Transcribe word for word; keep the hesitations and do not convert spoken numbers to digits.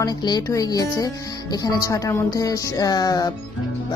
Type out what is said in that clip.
অনেক লেট হয়ে গিয়েছে। এখানে ছয়টার মধ্যে।